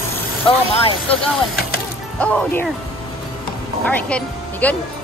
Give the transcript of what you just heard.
Oh my, it's still going. Oh dear. All right, kid, you good?